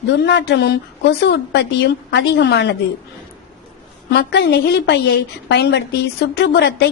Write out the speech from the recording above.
துர்நாற்றமும் கொசு உற்பத்தியும் அதிகமானது. மக்கள் நெகிழி பையை பயன்படுத்தி சுற்றுப்புறத்தை